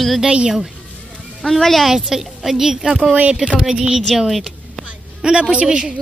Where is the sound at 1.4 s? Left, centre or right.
Centre.